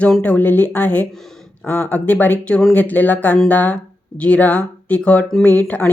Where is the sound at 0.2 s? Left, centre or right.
Left.